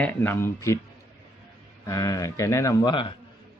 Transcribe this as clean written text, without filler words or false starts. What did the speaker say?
นะนำผิด แกแนะนำว่า